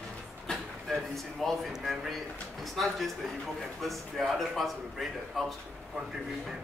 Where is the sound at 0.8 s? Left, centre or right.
Centre.